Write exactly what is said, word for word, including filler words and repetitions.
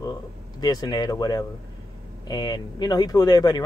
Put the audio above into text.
this and that or whatever. And, you know, he proved everybody